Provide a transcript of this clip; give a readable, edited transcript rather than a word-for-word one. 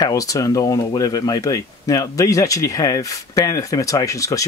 Power's turned on or whatever it may be. Now these actually have bandwidth limitations because